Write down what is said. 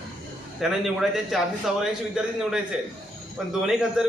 त्यांना निवडायचे 484 विद्यार्थी निवडायचे आहेत, पण 2-1 हजार.